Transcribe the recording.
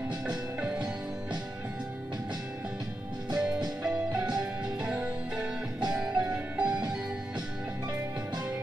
(no speech)